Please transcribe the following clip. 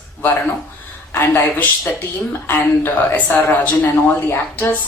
வரணும். And I wish the team and SR Rajan and all the actors.